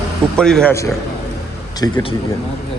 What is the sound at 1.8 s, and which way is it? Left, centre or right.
Speech, centre.